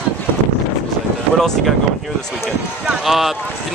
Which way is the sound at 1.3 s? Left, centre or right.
Centre.